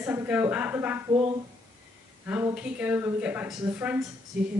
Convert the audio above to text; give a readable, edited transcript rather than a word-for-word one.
Let's have a go at the back wall, and we'll keep going when we get back to the front so you can